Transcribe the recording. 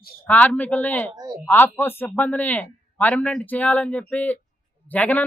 కార్మికుల్ని, ఆప్కోస్ సిబ్బందిని పర్మనెంట్ చేయాలని చెప్పి జగన్.